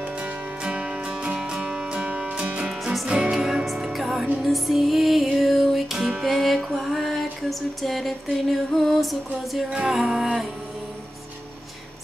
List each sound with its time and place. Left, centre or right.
0.0 s music: centre
2.7 s music: centre
9.7 s music: centre